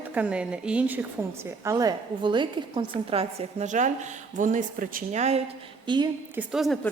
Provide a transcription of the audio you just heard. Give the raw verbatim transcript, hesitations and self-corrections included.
Тканини і інших функцій. Але у великих концентраціях, на жаль, вони спричиняють і кістозне.